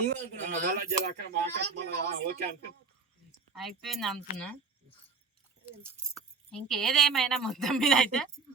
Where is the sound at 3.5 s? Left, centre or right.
Centre.